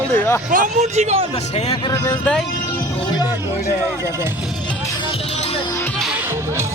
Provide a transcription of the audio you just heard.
From Munshiganj. সেই আকারে বেচ দেয়।